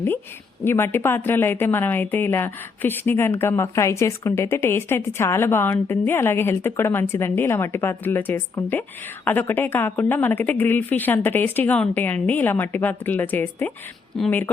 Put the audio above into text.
ఈ మట్టి పాత్రలు అయితే మనమైతే ఇలా ఫిష్ని కనుక ఫ్రై చేసుకుంటే అయితే టేస్ట్ అయితే చాలా బాగుంటుంది. అలాగే హెల్త్కి కూడా మంచిదండి ఇలా మట్టి పాత్రల్లో చేసుకుంటే. అదొకటే కాకుండా మనకైతే గ్రిల్ ఫిష్ అంత టేస్టీగా ఉంటాయండి ఇలా మట్టి పాత్రల్లో చేస్తే. మీరు.